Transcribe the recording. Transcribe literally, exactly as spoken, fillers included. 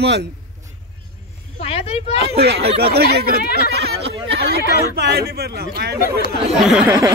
मन. पाया तरी पण. गदा घे, गदा. पायाने पडला, पायाने पडला.